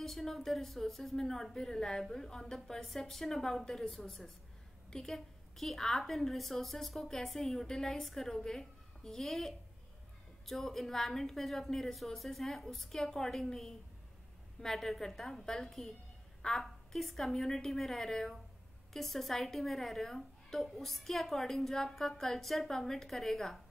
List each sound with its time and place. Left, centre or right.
0.0 s a woman's voice: centre